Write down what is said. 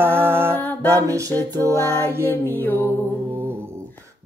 Bá mi ṣètò ayé mi o.